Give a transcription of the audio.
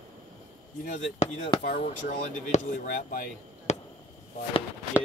You know that fireworks are all individually wrapped by.